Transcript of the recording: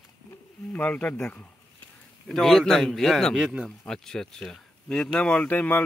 মালটার দেখো, এটা all time. Vietnam? Vietnam. আচ্ছা আচ্ছা, Vietnam all time.